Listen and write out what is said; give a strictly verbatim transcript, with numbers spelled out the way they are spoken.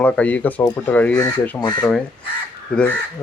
നമ്മളെ കൈയൊക്കെ സോപ്പിട്ട് കഴുകിയതിന് ശേഷം മാത്രമേ ഇത്.